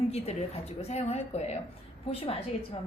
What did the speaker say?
용기들을 가지고 사용할 거예요. 보시면 아시겠지만.